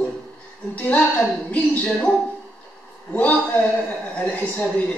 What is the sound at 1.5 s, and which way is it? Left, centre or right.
A man's voice, centre.